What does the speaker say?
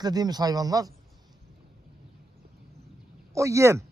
Beslediğimiz hayvanlar o yem.